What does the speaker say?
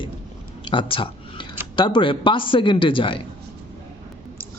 আচ্ছা, তারপরে 5 সেকেন্ডে যায়।